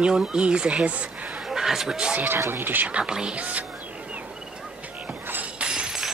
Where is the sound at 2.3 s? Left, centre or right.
Right.